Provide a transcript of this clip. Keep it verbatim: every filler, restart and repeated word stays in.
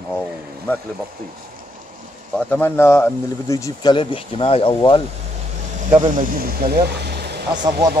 وماكله بطيخ. فأتمنى من اللي بده يجيب كلب يحكي معي أول قبل ما يجيب الكلب حسب وضعه.